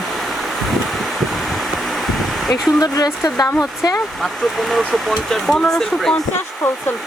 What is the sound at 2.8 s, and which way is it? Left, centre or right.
Speech, left.